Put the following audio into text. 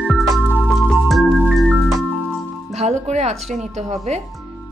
ভালো করে আঁচড়ে নিতে হবে।